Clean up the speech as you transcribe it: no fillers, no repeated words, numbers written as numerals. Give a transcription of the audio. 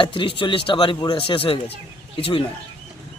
30-40টা বাড়ি পুড়ে শেষ হয়ে গেছে, কিছুই না।